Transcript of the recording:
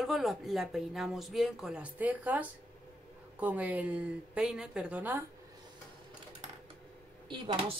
La peinamos bien con las cejas, con el peine, perdona, y vamos.